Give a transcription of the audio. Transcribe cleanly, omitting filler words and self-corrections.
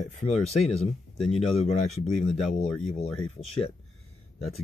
Familiar with Satanism, then you know that we don't actually believe in the devil or evil or hateful shit. That's